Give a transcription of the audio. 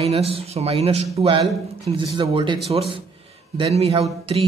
Minus, so minus 12, since this is a voltage source. Then we have 3.